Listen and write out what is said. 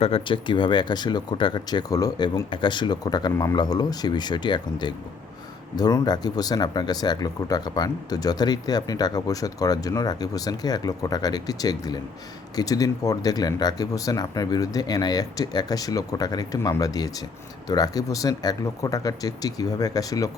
টাকার চেক কীভাবে 81 লক্ষ টাকার চেক হলো এবং 81 লক্ষ টাকার মামলা হলো, সে বিষয়টি এখন দেখব। ধরুন রাকিব হোসেন আপনার কাছে 1 লক্ষ টাকা পান। তো যথারীতি আপনি টাকা পরিশোধ করার জন্য রাকিব হোসেনকে 1 লক্ষ টাকার একটি চেক দিলেন। কিছুদিন পর দেখলেন রাকিব হোসেন আপনার বিরুদ্ধে এনআই অ্যাক্টে 81 লক্ষ টাকার একটি মামলা দিয়েছে। তো রাকিব হোসেন 1 লক্ষ টাকার চেকটি কীভাবে 81 লক্ষ